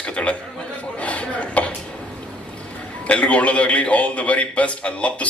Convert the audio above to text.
ಎಲ್ರಿಗೂ ಒಳ್ಳೇದಾಗ್ಲಿ. All the very best. I love.